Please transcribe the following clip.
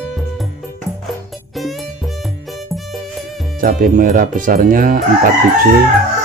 Cabai merah besarnya 4 biji.